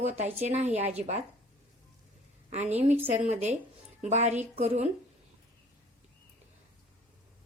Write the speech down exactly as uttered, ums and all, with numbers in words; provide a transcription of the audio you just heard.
ओतायचे नाही अजिबात आणि मिक्सरमध्ये बारीक करून.